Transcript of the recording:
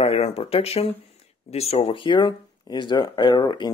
Dry run protection. This over here is the error.